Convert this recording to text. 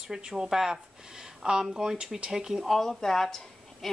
Ritual bath. I'm going to be taking all of that.